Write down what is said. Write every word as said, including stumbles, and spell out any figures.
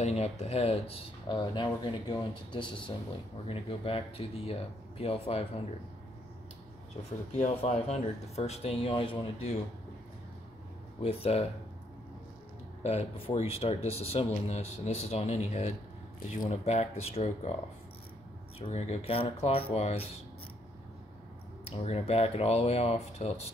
Setting up the heads, uh, now we're gonna go into disassembly. We're gonna go back to the uh, P L five hundred. So for the P L five hundred, the first thing you always wanna do with, uh, uh, before you start disassembling this, and this is on any head, is you wanna back the stroke off. So we're gonna go counterclockwise, and we're gonna back it all the way off till it